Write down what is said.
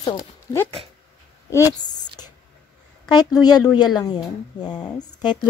So, look. It's kahit luya-luya lang yan. Yes. Kahit